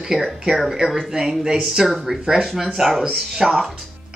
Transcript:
Care of everything. They served refreshments. I was shocked.